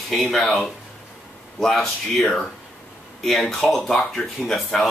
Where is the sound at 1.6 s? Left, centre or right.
Centre.